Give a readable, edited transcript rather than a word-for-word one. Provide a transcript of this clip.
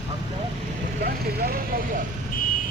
आमच्या मतदान केंद्रावर जाऊया.